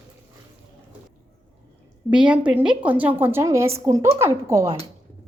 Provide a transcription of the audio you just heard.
బియ్యం పిండి కొంచెం కొంచెం వేసుకుంటూ కలుపుకోవాలి.